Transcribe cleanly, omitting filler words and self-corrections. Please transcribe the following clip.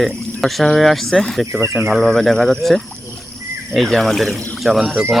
বর্ষা হয়ে আসছে, দেখতে পাচ্ছেন ভালোভাবে দেখা যাচ্ছে। এই যে আমাদের চলন্ত।